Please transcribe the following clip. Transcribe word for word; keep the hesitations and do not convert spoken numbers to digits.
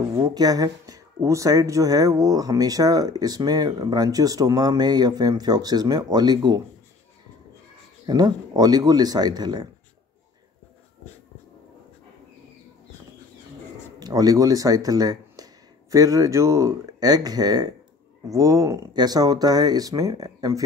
वो क्या है, ऊसाइट जो है वो हमेशा इसमें ब्रांचियोस्टोमा में या फिर एम्फियोक्सिस में ओलिगो है ना, ओलिगोलिसाइथल है, ओलिगोलिसाइथल है। फिर जो एग है वो कैसा होता है इसमें?